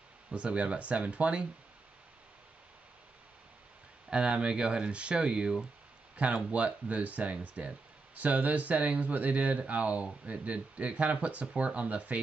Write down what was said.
Looks like we got about 720. And I'm going to go ahead and show you kind of what those settings did. So those settings, what they did, it kind of put support on the face.